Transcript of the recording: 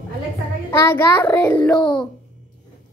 Alexa, cállate. Agárrenlo.